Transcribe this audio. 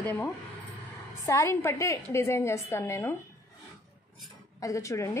అదేమో శారీని బట్టి డిజైన్ చేస్తాను నేను. అదిగో చూడండి.